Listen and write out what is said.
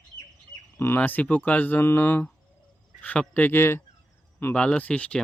মাছি পোকার জন্য সবথেকে ভালো সিস্টেম।